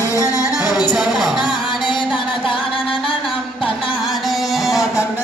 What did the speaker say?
உற்சாகமா. தன்னானே தன தானனம் தன்னானே. அம்மா தன்னை.